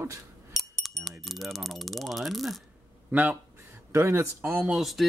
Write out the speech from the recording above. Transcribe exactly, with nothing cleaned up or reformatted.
And I do that on a one. Now, Doenitz almost did.